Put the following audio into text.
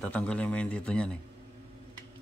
Tatanggalin mo yung dito niyan eh.